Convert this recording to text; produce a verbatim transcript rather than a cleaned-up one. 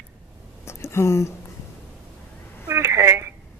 Oh. Okay.